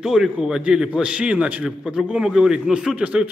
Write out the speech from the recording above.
Риторику, одели плащи, начали по-другому говорить, но суть остается.